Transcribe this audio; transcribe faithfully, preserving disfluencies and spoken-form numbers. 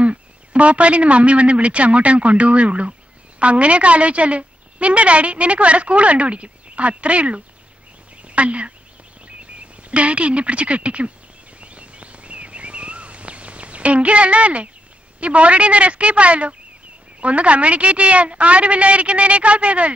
ഭോപ്പാലിന്ന് mummy വന്ന് വിളിച്ച് അങ്ങോട്ടങ്ങ് കൊണ്ടുപോവേ ഉള്ളൂ. അങ്ങനെയൊക്കെ ആലോചിച്ചാല് നിന്റെ ഡാഡി നിനക്ക് വേറെ സ്കൂൾ കണ്ടുപിടിക്കും, അത്രേ ഉള്ളൂ. അല്ല, ഡാഡി എന്നെ പിടിച്ച് കെട്ടിക്കും. എങ്കിൽ നല്ലതല്ലേ, ഈ ബോറടിന്ന് ഒരു എസ്കേപ്പ് ആയല്ലോ. ഒന്ന് കമ്മ്യൂണിക്കേറ്റ് ചെയ്യാൻ ആരുമില്ലായിരിക്കുന്നതിനേക്കാൾ ഭേദമല്ലേ?